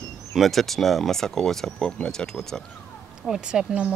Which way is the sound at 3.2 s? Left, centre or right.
Centre.